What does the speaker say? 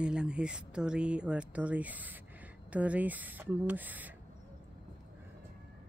Nilang history or tourismus.